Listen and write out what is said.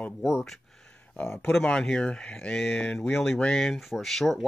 It worked. Put them on here, and we only ran for a short